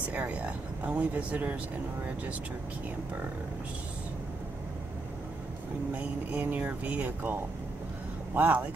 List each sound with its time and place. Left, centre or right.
0.1 s speech: right
5.9 s speech: right
8.4 s speech: right